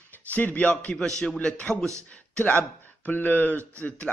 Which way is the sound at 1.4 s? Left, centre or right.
Centre.